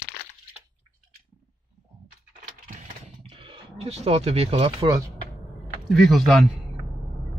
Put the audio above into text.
Just start the vehicle up for us. The vehicle's done.